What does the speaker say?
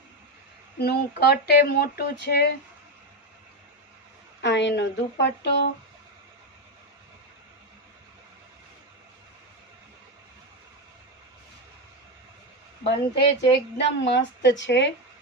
નું કટે મોટું છે. આ એનો દુપટ્ટો. બંધેજ એકદમ મસ્ત છે.